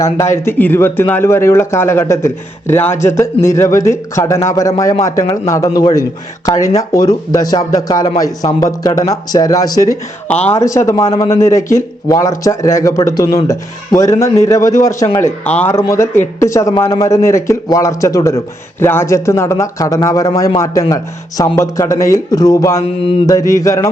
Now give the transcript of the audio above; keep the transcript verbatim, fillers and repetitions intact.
രണ്ടായിരത്തി ഇരുപത്തിനാല് വരെയുള്ള കാലഘട്ടത്തിൽ രാജ്യത്ത് നിരവധി ഘടനാപരമായ മാറ്റങ്ങൾ നടന്നു കഴിഞ്ഞു. കഴിഞ്ഞ ഒരു ദശാബ്ദക്കാലമായി സമ്പദ്ഘടന ശരാശരി ആറ് ശതമാനമെന്ന നിരക്കിൽ വളർച്ച രേഖപ്പെടുത്തുന്നുണ്ട്. വരുന്ന നിരവധി വർഷങ്ങളിൽ ആറ് മുതൽ എട്ട് ശതമാനം വരെ നിരക്കിൽ വളർച്ച തുടരും. രാജ്യത്ത് നടന്ന ഘടനാപരമായ മാറ്റങ്ങൾ സമ്പദ്ഘടനയിൽ രൂപാന്തരീകരണം.